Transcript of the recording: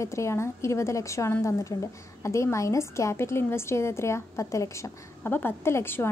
എത്രയാണ്? 20 ലക്ഷമാണെന്ന് തന്നിട്ടുണ്ട്. അതേ minus capital invest ചെയ്തത് എത്രയാണ്? 10 ലക്ഷം. അപ്പോൾ 10 ലക്ഷമാണ്.